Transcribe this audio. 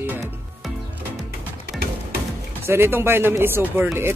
Ayan. So, nitong bahay namin is super liit.